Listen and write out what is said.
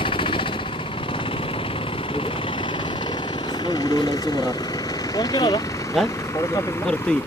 उडवण्याचं वरात. फोन केला होता? हा? करतोय.